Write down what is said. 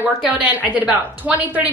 Workout in. I did about 20-30